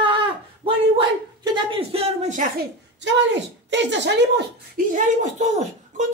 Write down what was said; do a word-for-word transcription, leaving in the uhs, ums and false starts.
Bueno, igual, yo también les quiero dar un mensaje. Chavales, de esta salimos y salimos todos. Con